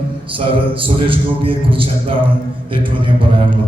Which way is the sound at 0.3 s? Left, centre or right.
Right.